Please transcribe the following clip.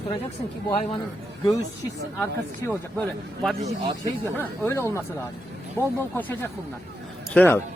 Koşturacaksın ki bu hayvanın göğüs şişsin, arkası şey olacak böyle vadici gibi şey gibi, ha, öyle olması lazım. Bol bol koşacak bunlar. Hüseyin abi.